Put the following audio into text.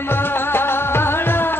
माला।